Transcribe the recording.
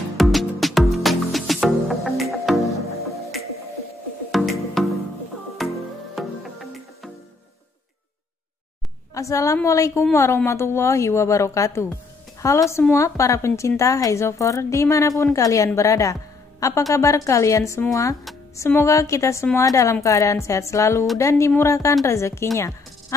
Assalamualaikum warahmatullahi wabarakatuh. Halo semua para pencinta Haizofer dimanapun kalian berada. Apa kabar kalian semua? Semoga kita semua dalam keadaan sehat selalu dan dimurahkan rezekinya.